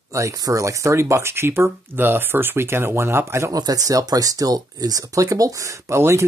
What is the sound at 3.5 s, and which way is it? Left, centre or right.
Speech, right.